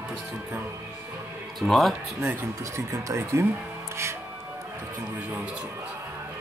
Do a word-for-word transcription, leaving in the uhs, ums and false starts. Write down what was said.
Prstínkem. Tímhle? Ne, tím prstínkem tady tím. Tak tím budeš ho ostřovat.